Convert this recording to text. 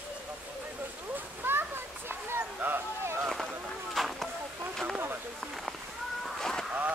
Ai văzut? Mamă, ce Da.